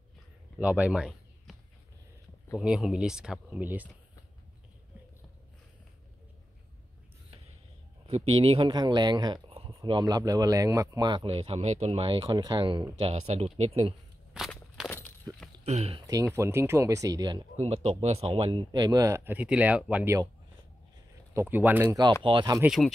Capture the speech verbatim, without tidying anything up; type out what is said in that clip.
รอใบใหม่ พวกนี้ humilis ครับ humilis คือปีนี้ค่อนข้างแรงฮะ ยอมรับเลยว่าแรงมากๆเลยทำให้ต้นไม้ค่อนข้างจะสะดุดนิดนึง ทิ้งฝนทิ้งช่วงไปสี่เดือนเพิ่งมาตกเมื่อสองวันเอ้ยเมื่ออาทิตย์ที่แล้ววันเดียว ตกอยู่วันหนึ่งก็พอทำให้ชุ่ม